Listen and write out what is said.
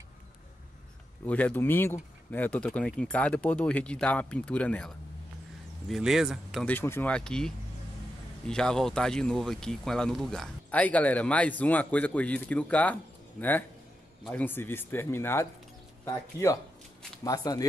Hoje é domingo, né? Eu tô trocando aqui em casa, depois eu dou o jeito de dar uma pintura nela. Beleza? Então deixa eu continuar aqui e já voltar de novo aqui com ela no lugar. Aí, galera, mais uma coisa corrigida aqui no carro, né? Mais um serviço terminado. Tá aqui, ó, maçaneta.